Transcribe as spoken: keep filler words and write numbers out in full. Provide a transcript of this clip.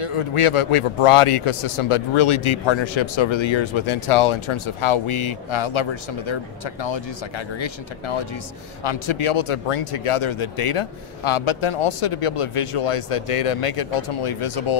We have a, we have a broad ecosystem, but really deep partnerships over the years with Intel in terms of how we uh, leverage some of their technologies, like aggregation technologies, um, to be able to bring together the data, uh, but then also to be able to visualize that data, make it ultimately visible.